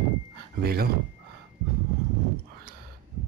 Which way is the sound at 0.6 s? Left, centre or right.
Right.